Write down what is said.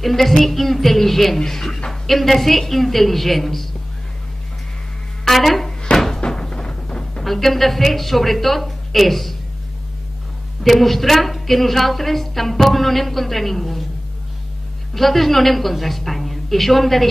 Hem de ser intel·ligents. Hem de ser intel·ligents. Ara, el que hem de fer, sobretot, és demostrar que nosaltres tampoc no anem contra ningú. Nosaltres no anem contra Espanya. I això ho hem de deixar.